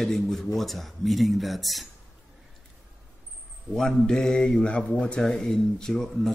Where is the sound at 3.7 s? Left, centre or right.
Centre.